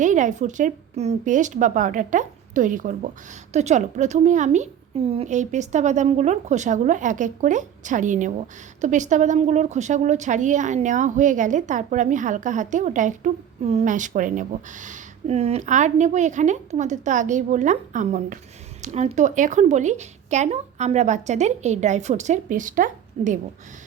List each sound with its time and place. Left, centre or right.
0.0 s a woman's voice: right